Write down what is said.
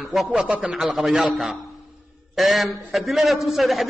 Waa kuwa dadka nacalqabayaalkaa. Adilada tusayda.